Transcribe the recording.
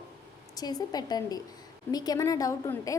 చేసి పెట్టండి. మీకు ఏమైనా డౌట్ ఉంటే.